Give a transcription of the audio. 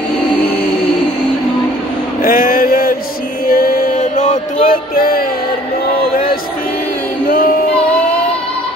En el cielo tu eterno destino.